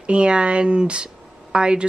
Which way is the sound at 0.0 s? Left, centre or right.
Right.